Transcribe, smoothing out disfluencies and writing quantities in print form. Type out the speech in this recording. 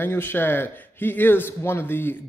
Daniel Shadd, he is one of the